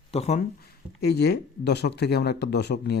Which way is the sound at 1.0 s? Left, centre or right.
Left.